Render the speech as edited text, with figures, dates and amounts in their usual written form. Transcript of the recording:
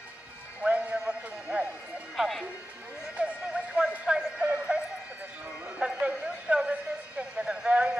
When you're looking at puppies, you can see which one's trying to pay attention to the sheep, because they do show this instinct at a very